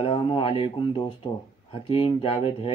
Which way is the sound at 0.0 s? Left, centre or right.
Left.